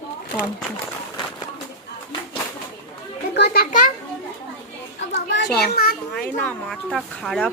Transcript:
50। ক টাকা? না, মাথা খারাপ।